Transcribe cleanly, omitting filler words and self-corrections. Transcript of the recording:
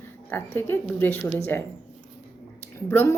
তার থেকে দূরে সরে যায়। ব্রহ্ম।